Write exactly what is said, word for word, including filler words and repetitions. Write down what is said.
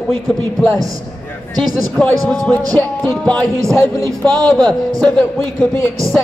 We could be blessed. Jesus Christ was rejected by his heavenly Father so that we could be accepted.